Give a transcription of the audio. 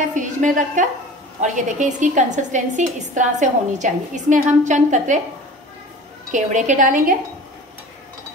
Fridge में रखकर, और ये देखें इसकी कंसिस्टेंसी इस तरह से होनी चाहिए। इसमें हम चंद कतरे केवड़े के डालेंगे।